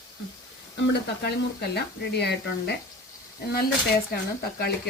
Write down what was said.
നമ്മുടെ തക്കാളി മുറുക്കെല്ലാം റെഡി ആയിട്ടുണ്ട്. നല്ല ടേസ്റ്റാണ് തക്കാളിക്ക്.